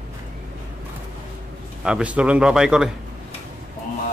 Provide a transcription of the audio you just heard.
Habis turun berapa ekor nih?